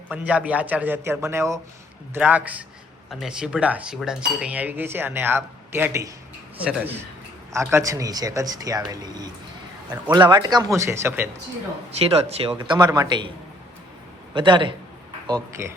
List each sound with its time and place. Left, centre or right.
0.1 s speech: centre
11.9 s speech: right
14.3 s speech: centre